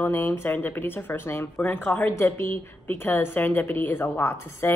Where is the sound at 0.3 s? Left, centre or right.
Left.